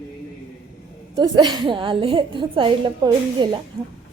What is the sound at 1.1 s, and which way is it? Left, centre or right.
A woman's voice, centre.